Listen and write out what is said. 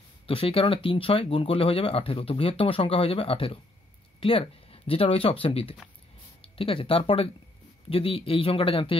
তো সেই কারণে 3 6 গুণ করলে হয়ে যাবে 18, তো বৃহত্তম সংখ্যা হয়ে যাবে 18। ক্লিয়ার? যেটা রয়েছে অপশান বিতে। ঠিক আছে, তারপরে যদি এই সংখ্যাটা জানতে